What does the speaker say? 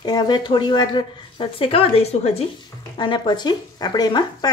એ હવે થોડી વાર શેકાવા દઈશું હજી અને પછી આપણે એમાં.